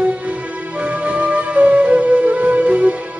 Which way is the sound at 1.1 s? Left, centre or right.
Right.